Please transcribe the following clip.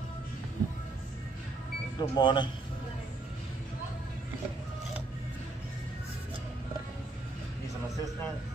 Good morning. Need some assistance?